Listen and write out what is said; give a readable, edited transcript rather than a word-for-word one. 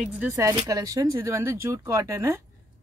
Mixed saree collections. இது வந்து Jude cotton.